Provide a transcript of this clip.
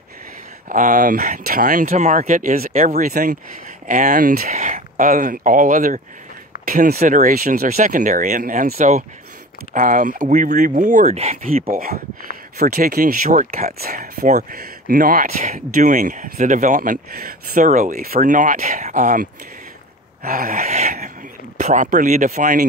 Time to market is everything, and all other considerations are secondary. And so we reward people for taking shortcuts, for not doing the development thoroughly, for not properly defining